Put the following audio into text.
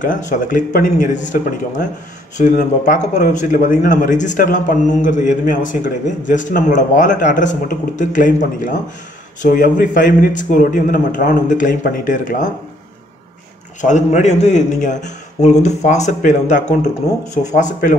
So அதை click பண்ணி நீங்கள் ரெஜிஸ்டர் பண்ணிக்கோங்க. ஸோ இதில் நம்ம பார்க்க போகிற வெப்சைட்டில் பார்த்தீங்கன்னா நம்ம ரெஜிஸ்டர்லாம் பண்ணணுங்கிறது எதுவுமே அவசியம் கிடையாது. ஜஸ்ட் நம்மளோட வாலெட் அட்ரஸை மட்டும் கொடுத்து கிளைம் பண்ணிக்கலாம். ஸோ எவ்ரி 5 மினிட்ஸ்க்கு ஒரு வாட்டி வந்து நம்ம ட்ரான் வந்து கிளைம் பண்ணிகிட்டே இருக்கலாம். ஸோ அதுக்கு முன்னாடி வந்து நீங்கள் உங்களுக்கு வந்து ஃபாசட் பேயில் வந்து அக்கௌண்ட் இருக்கணும். So faucet பேயில்